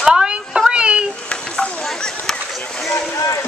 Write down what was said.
Line 3.